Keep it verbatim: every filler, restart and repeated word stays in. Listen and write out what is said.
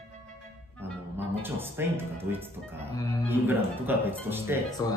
あの、まあ、もちろんスペインとかドイツとかイングランドとかは別として、そう。